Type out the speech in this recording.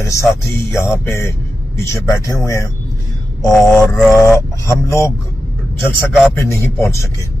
मेरे साथी यहाँ पे पीछे बैठे हुए हैं और हम लोग जलसागाह पे नहीं पहुंच सके।